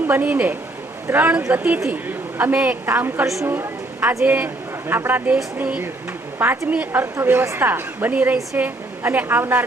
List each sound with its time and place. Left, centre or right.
0.1 s a woman's voice: right
7.0 s a woman's voice: right